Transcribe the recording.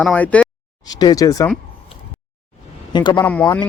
మనం అయితే స్టే చేసాం. ఇంకా మనం మార్నింగ్.